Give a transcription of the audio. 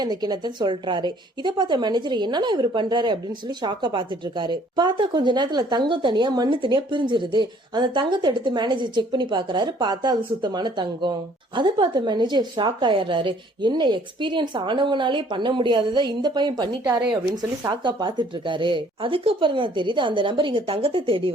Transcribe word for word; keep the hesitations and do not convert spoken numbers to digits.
அந்த கிணத்தை சொல்றாரு. இதை பார்த்த மேனேஜர் என்னடா இவர் பண்றாரு அப்படின்னு சொல்லி ஷாக்கா பாத்துட்டு இருக்காரு. பார்த்தா கொஞ்ச நேரத்துல தங்கம் தனியா மண்ணு தனியா பிரிஞ்சிருது. அந்த தங்கத்தை எடுத்து மேனேஜர் செக் பண்ணி பாக்குறாரு. பார்த்தா அது சுத்தமான தங்கம். அதை பார்த்த மேனேஜர் ஷாக் ஆயிடுறாரு. என்ன எக்ஸ்பீரியன்ஸ் ஆனவங்கனாலே பண்ண முடியாததை இந்த பையன் பண்ணிட்டாரே அப்படின்னு சொல்லி ஷாக்கா பாத்துட்டு இருக்காரு. அதுக்கப்புறம் தான் தெரியுது அந்த நபர் இங்க தங்கத்தை தேடி.